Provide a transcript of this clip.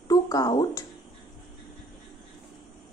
Took out.